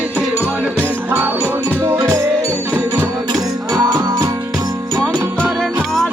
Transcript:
জীবন বৃথা বন্ধু, এই জীবন বৃথা। অন্তরে না।